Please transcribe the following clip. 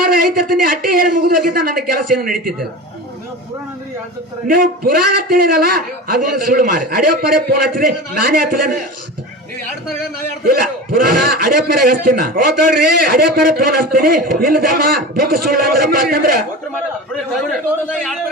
ಐತಂತ ನೀ ಅಟ್ಟೆ ಹೇಳಿ ಮುಗಿದು ಹೋಗಿದ್ದ, ನನ್ನ ಕೆಲಸ ಏನು ನಡೀತಿದ್ದಿಲ್ಲ. ನೀವು ಪುರಾಣ ತಿಳಿರಲ್ಲ, ಅದೊಂದು ಸುಳ್ಳು ಮಾಡಿ. ಅಡಿಯಪ್ಪರೇ ಫೋನ್ ಹಚ್ಚಿರಿ, ನಾನೇ ಹಚ್ಚಲೇನು? ಇಲ್ಲ, ಪುರಾಣ ಅಡಿಯಪ್ಪರೆ ಹಚ್ತೀನಿ ನಾ. ಹೋತಾಡ್ರಿ. ಅಡಿಯಪ್ಪರೆ ಫೋನ್ ಹಚ್ತೀನಿ. ಇಲ್ಲ ದಮ್ಮ, ಬುಕ್ ಸುಳ್ಳು ಅಂದ್ರಪ್ಪ ಅಂತಂದ್ರ.